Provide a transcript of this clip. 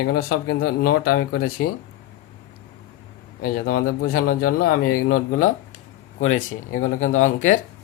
এগুলো সব কিন্তু নোট আমি করেছি, এই যে তোমাদের বোঝানোর জন্য আমি এই নোটগুলো করেছি। এগুলো কিন্তু অঙ্কের।